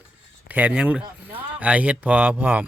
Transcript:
แถมยังเห็ดเผาะพร้อม